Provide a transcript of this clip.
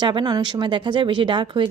যাবে না, অনেক সময় দেখা যায় বেশি ডার্ক হয়ে।